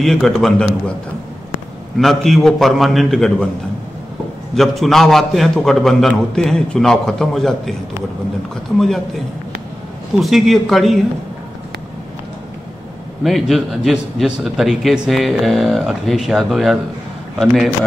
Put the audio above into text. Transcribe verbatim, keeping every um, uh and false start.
ये गठबंधन हुआ था, न कि वो परमानेंट गठबंधन। जब चुनाव आते हैं तो गठबंधन होते हैं, चुनाव खत्म हो जाते हैं तो गठबंधन खत्म हो जाते हैं, तो उसी की एक कड़ी है। नहीं, जिस जिस जिस तरीके से अखिलेश यादव या अन्य।